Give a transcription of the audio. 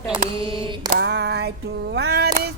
રોટલી. ગાંઠું વારી.